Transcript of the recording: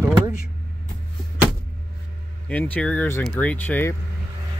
Storage. Interior's in great shape.